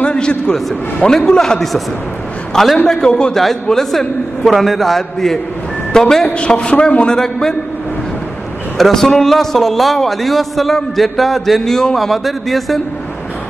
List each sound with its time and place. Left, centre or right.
0.0 s a sound: left
1.1 s a man's voice: centre
2.9 s a man's voice: centre
6.3 s a man's voice: left
7.1 s a man's voice: centre
8.7 s a man's voice: centre